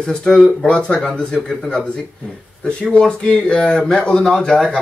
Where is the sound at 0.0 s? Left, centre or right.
Centre.